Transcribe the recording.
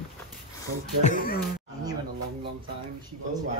Okay. You in a long, long time. She wants to